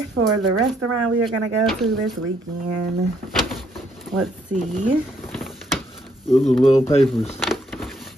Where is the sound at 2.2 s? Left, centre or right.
Right.